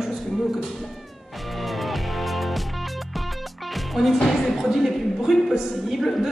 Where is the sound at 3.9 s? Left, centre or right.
Centre.